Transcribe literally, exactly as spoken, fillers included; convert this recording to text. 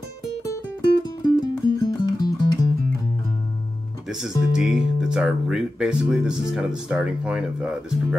This is the D, that's our root basically. This is kind of the starting point of uh, this progression.